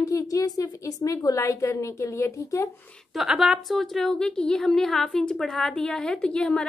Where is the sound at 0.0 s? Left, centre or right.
Left.